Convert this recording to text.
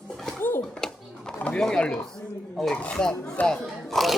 오! 우리 형이 알려줬어. 하고 이렇게 싹, 싹, 싹.